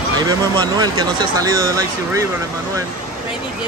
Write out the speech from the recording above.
Ahí vemos a Emanuel, que no se ha salido del Lazy River, Emanuel.